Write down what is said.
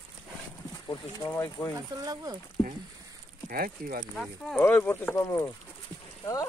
পড়তে সময় কই? হ্যাঁ কি বাদ ওই পড়তিস মামু।